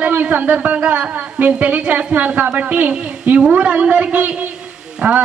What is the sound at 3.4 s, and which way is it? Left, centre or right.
Speech, centre.